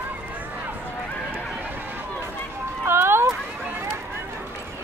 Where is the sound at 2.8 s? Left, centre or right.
Right.